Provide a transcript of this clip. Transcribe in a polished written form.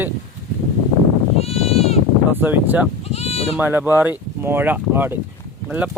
പ്രസവിച്ച ഒരു മലബാറി മോഴ ആട്, നല്ല.